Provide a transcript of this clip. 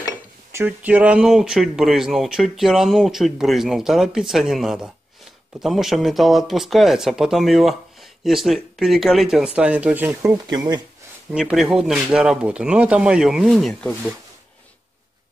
Чуть тиранул, чуть брызнул, чуть тиранул, чуть брызнул. Торопиться не надо. Потому что металл отпускается, потом его, если перекалить, он станет очень хрупким и непригодным для работы. Но это мое мнение, как бы.